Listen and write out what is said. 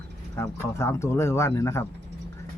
ครับ เขาสามตัวเลยวันนี้นะครับ